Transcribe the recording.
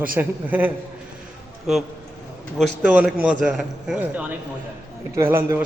বসেন। হ্যাঁ, তো বসতেও অনেক মজা। হ্যাঁ, অনেক মজা। একটু হেলান দিয়ে।